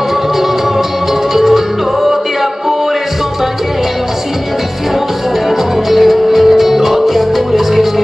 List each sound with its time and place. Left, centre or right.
1.3 s music: centre
5.9 s music: centre